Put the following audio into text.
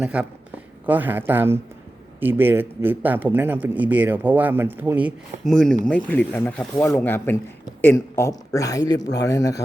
นะครับ ก็หาตาม eBay หรือตามผมแนะนำเป็น eBay เดี๋ยวเพราะว่ามันพวกนี้มือหนึ่งไม่ผลิตแล้วนะครับ เพราะว่าโรงงานเป็น End of Life เรียบร้อยแล้วนะครับ